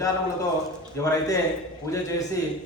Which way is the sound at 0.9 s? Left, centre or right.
Centre.